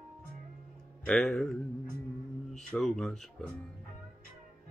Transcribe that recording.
Had so much fun.